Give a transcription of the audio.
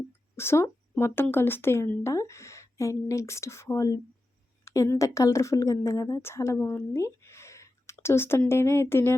So మొత్తం కలుస్తాయంట. And next fall ఎంత కలర్ఫుల్గా ఉంది కదా, చాలా బాగుంది. చూస్తుంటేనే తినే.